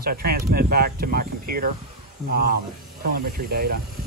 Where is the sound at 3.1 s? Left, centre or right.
Right.